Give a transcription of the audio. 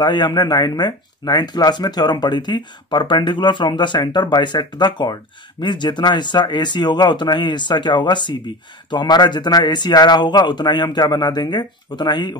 ये हमने ninth class में थ्योरम पढ़ी थी, perpendicular from the centre bisect the chord, means जितना हिस्सा AC होगा उतना ही हिस्सा क्या होगा, CB। तो हमारा जितना AC आ रहा होगा उतना ही हम क्या बना देंगे, उतना ही।